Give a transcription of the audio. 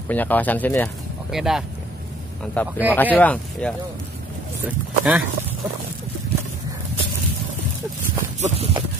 Punya kawasan sini ya. Oke dah. Mantap. Terima kasih, Bang. Ya. Hah?